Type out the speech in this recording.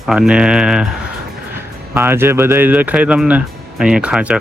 અને આ જે બધા દેખાય તમને અહીંયા ખાંચા.